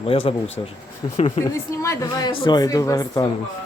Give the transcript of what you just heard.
Бо я забувся вже. Ти не знімай, давай огурці Все, йду за без огурцями. цього.